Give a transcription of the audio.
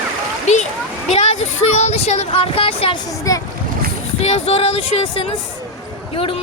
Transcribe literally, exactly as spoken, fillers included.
Bir birazcık suya alışalım arkadaşlar, siz de suya zor alışıyorsanız yorum.